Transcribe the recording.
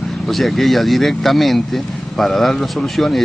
O sea que ella directamente, para dar la solución,